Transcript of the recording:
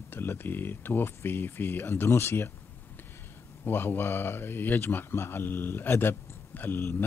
الذي توفي في أندونيسيا، وهو يجمع مع الأدب.